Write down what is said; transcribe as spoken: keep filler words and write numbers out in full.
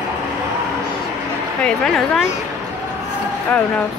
Wait, is my nose on? Oh no.